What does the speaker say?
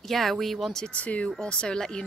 Yeah, we wanted to also let you